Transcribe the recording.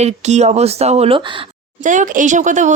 কী অবস্থা হলো। যাই হোক, এইসব কথা।